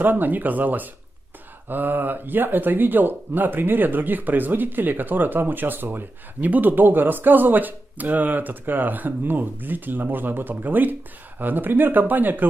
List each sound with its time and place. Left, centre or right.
0.0 s speech: right